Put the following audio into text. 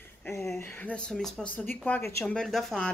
Adesso mi sposto di qua che c'è un bel da fare.